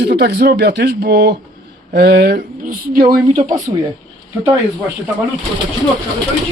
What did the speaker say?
To tak zrobiã tyż, bo z białymi to pasuje. To ta je właśnie ta malutkŏ, ta cieniutka, ale to